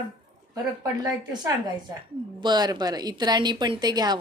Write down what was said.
फरक पडलाय ते सांगायचा. बरं बरं, इतरांनी पण ते घ्यावं.